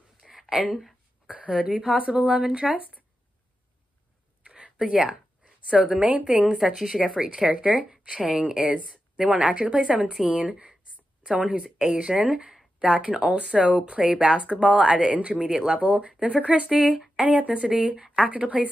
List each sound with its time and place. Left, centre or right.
0.2 s a sound: centre
1.3 s speech: right
2.4 s speech: centre
4.5 s a sound: right
4.7 s speech: centre
6.6 s speech: centre
7.0 s speech: centre
13.0 s speech: right
16.9 s speech: centre
18.3 s speech: right